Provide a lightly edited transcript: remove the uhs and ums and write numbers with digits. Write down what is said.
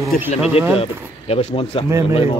تسلم ايديك يا باشمهندس أحمد، الله ينور.